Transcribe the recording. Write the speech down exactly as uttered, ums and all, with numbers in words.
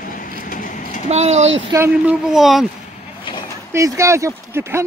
Come on, Ellie, it's time to move along. These guys are depending.